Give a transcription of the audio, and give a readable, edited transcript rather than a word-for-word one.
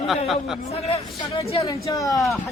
सगळ्या सगळ्या चेहऱ्यांच्या.